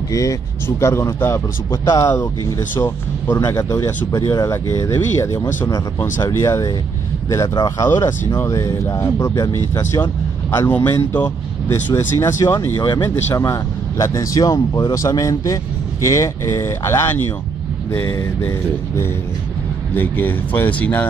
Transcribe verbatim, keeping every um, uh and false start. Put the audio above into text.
Que su cargo no estaba presupuestado, que ingresó por una categoría superior a la que debía, digamos, eso no es responsabilidad de, de la trabajadora, sino de la propia administración al momento de su designación, y obviamente llama la atención poderosamente que eh, al año de, de, Sí. de, de que fue designada.